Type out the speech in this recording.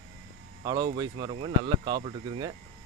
அளவு பைஸ் மரங்க, நல்ல காப்பில் இருக்குதுங்க.